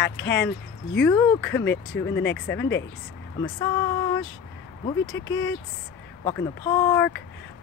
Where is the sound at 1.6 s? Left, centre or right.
Left.